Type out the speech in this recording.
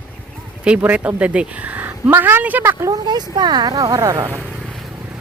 Favorite of the day. Mahal ni siya baklon, guys, ba? Araw, araw, araw.